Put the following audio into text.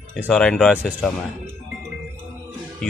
ये सारा Android system है।